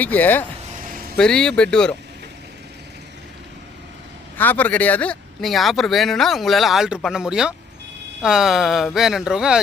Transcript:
பெரிய பெட்டு வரும். ஆஃபர் கிடையாது. நீங்கள் ஆஃபர் வேணும்னா உங்களால் ஆல்ட்ரு பண்ண முடியும். வேணுன்றவங்க.